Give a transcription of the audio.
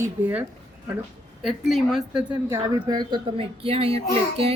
ભેળ પણ એટલી મસ્ત છે ને કે આવી ભેળ તો તમે ક્યાંય એટલે ક્યાંય.